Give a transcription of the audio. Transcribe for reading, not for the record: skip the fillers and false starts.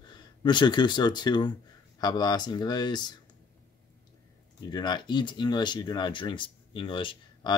Mucho gusto tu hablas inglés. You do not eat English. You do not drink English.